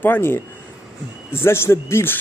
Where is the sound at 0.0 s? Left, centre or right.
Left.